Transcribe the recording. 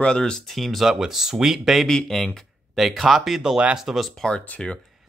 Brothers teams up with Sweet Baby Inc. They copied The Last of Us Part 2.